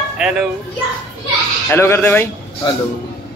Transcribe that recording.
Hello hello कर दे भाई। Hello.